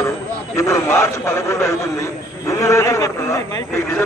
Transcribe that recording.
ఇప్పుడు మార్చి 11 అవుతుంది. ఎన్ని రోజులు పడుతుందా? మీకు?